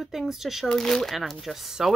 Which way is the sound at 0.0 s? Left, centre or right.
Centre.